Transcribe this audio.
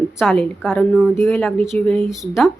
चालेल, कारण दिवे लागण्याची वेळ ही सुद्धा.